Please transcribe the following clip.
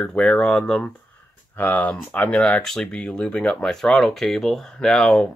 Wear on them. I'm going to actually be lubing up my throttle cable. Now,